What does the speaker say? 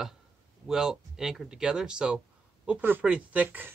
Well anchored together, so we'll put a pretty thick